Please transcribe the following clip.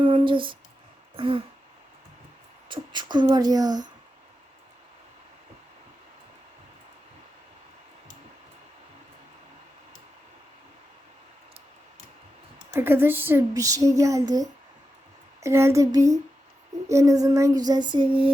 Tırmanacağız. Aha. Çok çukur var ya. Arkadaşlar bir şey geldi. Herhalde bir en azından güzel seviye.